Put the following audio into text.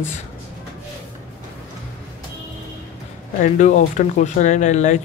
And often question and analyze.